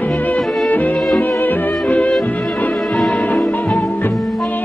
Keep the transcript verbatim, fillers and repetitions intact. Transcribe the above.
(no speech)